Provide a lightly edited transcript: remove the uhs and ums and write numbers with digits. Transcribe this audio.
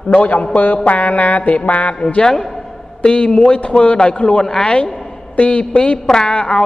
ដូចអំពើបាណាតិបាតអញ្ចឹង ទី1ធ្វើដោយខ្លួនឯង ទី2ប្រើឲ្យ។